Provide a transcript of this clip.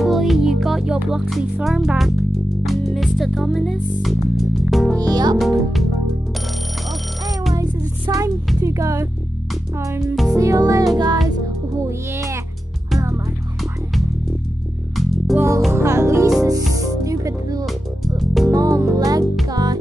Hopefully you got your Bloxy throne back, Mr. Dominus. Yep. Well, anyways, it's time to go home. See you later, guys. Oh, yeah. Well, at least this stupid little long leg guy.